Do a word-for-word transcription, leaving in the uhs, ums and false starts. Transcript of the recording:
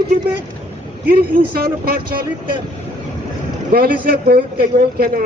Gibi bir insanı parçalayıp da valize koyup da yol kenarına.